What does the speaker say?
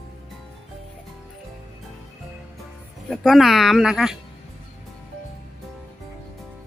แล้วก็น้ำนะคะ